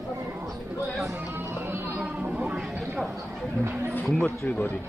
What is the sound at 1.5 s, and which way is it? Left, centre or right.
Music, right.